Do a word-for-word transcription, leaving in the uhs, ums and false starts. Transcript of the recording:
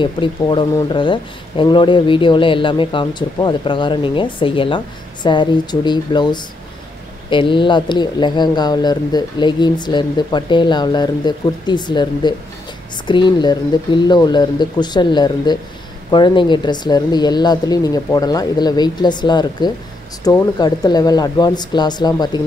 எப்படி போடணுன்றதை எங்களுடைய வீடியோவில் எல்லாமே காமிச்சிருப்போம். அது பிரகாரம் நீங்கள் செய்யலாம். சாரீ, சுடி, ப்ளவுஸ் எல்லாத்துலேயும், லெஹங்காவிலேருந்து, லெகின்ஸ்லேருந்து, பட்டேலாவிலேருந்து, குர்த்திஸ்லேருந்து, ஸ்க்ரீன்லேருந்து, பில்லோவிலேருந்து, குஷன்லேருந்து, குழந்தைங்க ட்ரெஸ்லேருந்து எல்லாத்துலேயும் நீங்கள் போடலாம். இதில் வெயிட்லெஸ்லாம் இருக்குது. ஸ்டோனுக்கு அடுத்த லெவல் அட்வான்ஸ் கிளாஸ்லாம் பார்த்திங்கன்னா.